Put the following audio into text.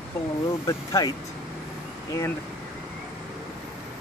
Pull a little bit tight and